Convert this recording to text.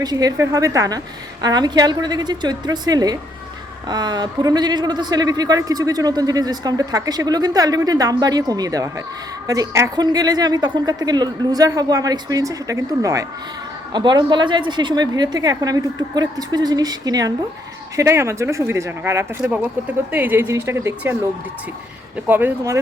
বেশি হেরফের হবে তা না। আর আমি খেয়াল করে দেখেছি চৈত্র সেলে পুরোনো জিনিসগুলো তো সেলে বিক্রি করে, কিছু কিছু নতুন জিনিস ডিসকাউন্টে থাকে, সেগুলো কিন্তু আলটিমেটলি দাম বাড়িয়ে কমিয়ে দেওয়া হয়। কাজে এখন গেলে যে আমি তখনকার থেকে লুজার হবো আমার এক্সপিরিয়েন্সে, সেটা কিন্তু নয়। বরং বলা যায় যে সেই সময় ভিড়ের থেকে এখন আমি টুকটুক করে কিছু কিছু জিনিস কিনে আনবো, সেটাই আমার জন্য সুবিধাজনক। আর আপনার সাথে বকবক করতে করতে এই যে এই জিনিসটাকে দেখছি আর লোভ দিচ্ছি যে কবে তোমাদের।